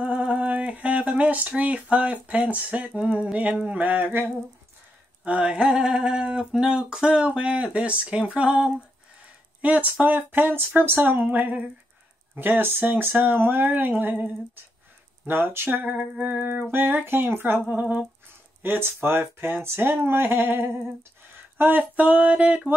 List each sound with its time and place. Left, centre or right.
0.0 s a sound: centre
1.6 s speech: right
5.2 s a sound: centre
8.4 s speech: centre
15.2 s speech: right
17.6 s speech: right
18.6 s speech: right